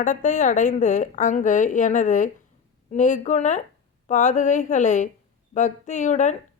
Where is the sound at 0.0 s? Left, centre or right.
Left.